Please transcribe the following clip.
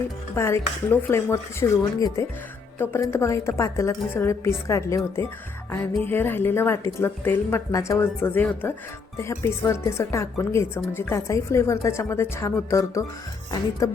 बारीक लो फ्लेमवरती शिजवून घेते. तोपर्यंत बघा, इथं पातेल्यात मी सगळे पीस काढले होते आणि हे राहिलेलं वाटीतलं तेल मटणाच्या वरचं जे होतं ते ह्या पीसवरती असं टाकून घ्यायचं, म्हणजे त्याचाही फ्लेवर त्याच्यामध्ये छान उतरतो. आणि इथं.